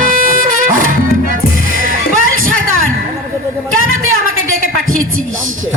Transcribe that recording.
বল শয়তান, কেন তুই আমাকে ডেকে পাঠিয়েছিস?